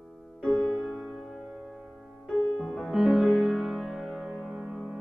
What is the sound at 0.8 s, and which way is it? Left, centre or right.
Music, centre.